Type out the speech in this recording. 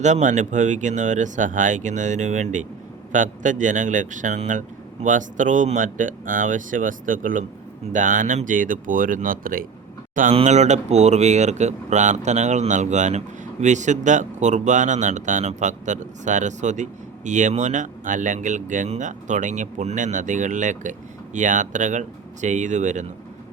ദുരിതമനുഭവിക്കുന്നവരെ സഹായിക്കുന്നതിനു വേണ്ടി ഭക്തജനലക്ഷങ്ങൾ വസ്ത്രവും മറ്റ് അവശ്യവസ്തുക്കളും ദാനം ചെയ്തു പോരുന്നത്രേ. തങ്ങളുടെ പൂർവികർക്ക് പ്രാർത്ഥനകൾ നൽകാനും വിശുദ്ധ കുർബാന നടത്താനും ഭക്തർ സരസ്വതി, യമുന അല്ലെങ്കിൽ ഗംഗ തുടങ്ങിയ പുണ്യനദികളിലേക്ക് യാത്രകൾ ചെയ്തു വരുന്നു.